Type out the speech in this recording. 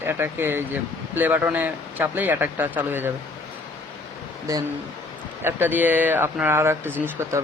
অ্যাটাকে এই যে প্লে বাটনে চাপলেই অ্যাটাকটা চালু হয়ে যাবে। দেন অ্যাপটা দিয়ে আপনারা আরও একটা জিনিস করতে পারবেন।